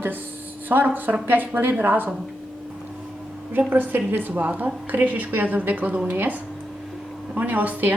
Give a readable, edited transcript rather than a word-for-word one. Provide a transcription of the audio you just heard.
Десь 40-45 хвилин разом. Вже простерилізувала. Кришечку я завжди кладу вниз. Вони остинуть.